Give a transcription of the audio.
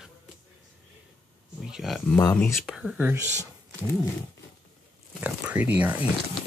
We got Mommy's purse. Ooh, look how pretty I am.